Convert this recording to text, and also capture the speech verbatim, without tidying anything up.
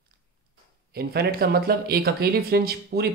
Infinite का मतलब एक अकेली फ्रिंज पूरी।